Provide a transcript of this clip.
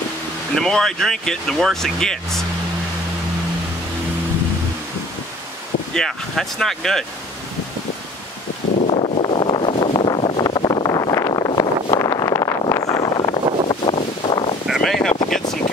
And the more I drink it, the worse it gets. Yeah, that's not good. I may have to get some